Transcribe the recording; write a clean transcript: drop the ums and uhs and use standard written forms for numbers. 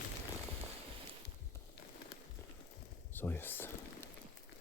Co jest?